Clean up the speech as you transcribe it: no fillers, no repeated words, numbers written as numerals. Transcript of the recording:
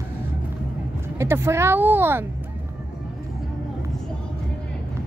Это фараон.